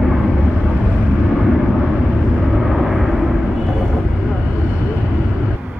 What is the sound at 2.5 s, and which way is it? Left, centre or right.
Vehicle, centre.